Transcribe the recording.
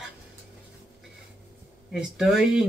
Estoy